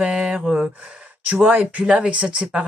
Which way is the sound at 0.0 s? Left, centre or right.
Centre.